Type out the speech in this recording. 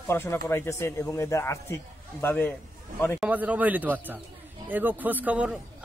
পড়াশোনা করাইতেছেন এবং এদের আর্থিকভাবে অনেক সমাজের অবহেলিত বাচ্চা, এগো খোঁজ খবর।